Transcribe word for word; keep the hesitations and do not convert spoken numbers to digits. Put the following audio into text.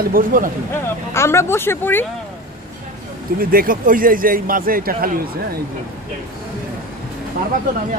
বসবো নাকি? আমরা বসে পড়ি। তুমি দেখো, ওই যে এই যে এই মাঝে এটা খালি হয়েছে। হ্যাঁ, এই যে পারবা তো না? আমি।